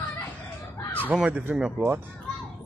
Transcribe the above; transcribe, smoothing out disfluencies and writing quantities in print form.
Ceva mai devreme a plouat.